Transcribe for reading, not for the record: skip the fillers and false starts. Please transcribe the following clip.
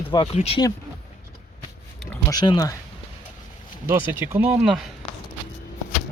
Два ключі. Машина досить економна.